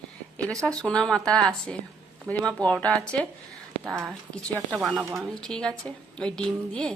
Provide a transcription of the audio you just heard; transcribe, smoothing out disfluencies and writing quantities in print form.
এগুলো সব সোনা মাথা আসে, বলছে মা পরোটা আছে, তা কিছু একটা বানাবো। আমি ঠিক আছে, ওই ডিম দিয়ে।